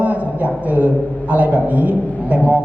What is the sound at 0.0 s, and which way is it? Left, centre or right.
A man's voice, right.